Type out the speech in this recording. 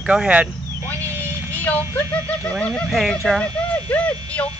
Go ahead. Pointy, heel. Good, good, good, Doing the Pedra. Good, good, heel.